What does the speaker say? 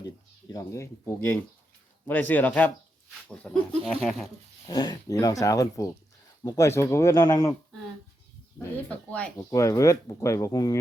พี่น้องเอ้ยปลูกเอง ไม่ได้ซื้อหรอกครับโฆษณา นี่น้องสาวคนปลูกหมกกล้วยสุกกระเวืดเนาะนางนุก อ่า อืดปะกล้วย หมกกล้วยเวืดหมกกล้วยบกฮุง